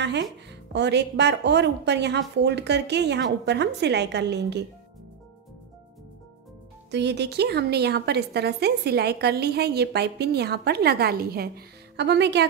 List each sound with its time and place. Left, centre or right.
0.0 s a woman's voice: right
6.9 s a woman's voice: right